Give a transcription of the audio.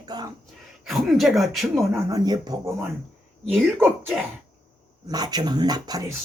형제가 증언하는 이 복음은 일곱째 마지막 나팔이.